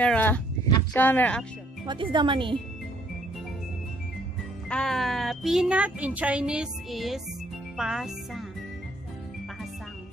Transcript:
Camera, camera action. What is the money? Peanut in Chinese is pasang. Pasang.